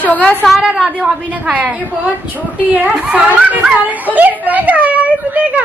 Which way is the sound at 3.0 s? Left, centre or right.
Centre.